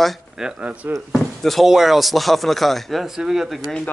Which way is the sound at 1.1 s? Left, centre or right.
Centre.